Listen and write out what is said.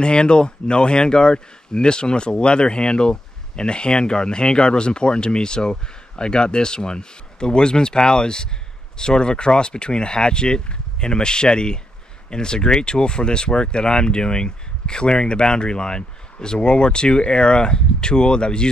Handle, no handguard, and this one with a leather handle and a handguard. And the handguard was important to me, so I got this one. The Woodsman's Pal is sort of a cross between a hatchet and a machete, and it's a great tool for this work that I'm doing, clearing the boundary line. It's a World War II era tool that was used